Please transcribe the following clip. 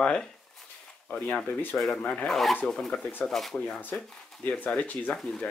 है और यहाँ पे भी स्पाइडरमैन है। और इसे ओपन करते के साथ आपको यहाँ से ढेर सारे चीज़ें मिल जाएंगी।